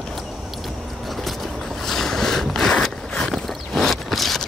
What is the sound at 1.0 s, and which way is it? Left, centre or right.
Boat, centre.